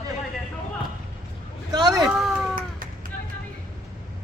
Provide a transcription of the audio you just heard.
까비!